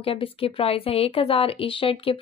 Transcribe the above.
अब इसकी प्राइस है 1000। इस शर्ट की।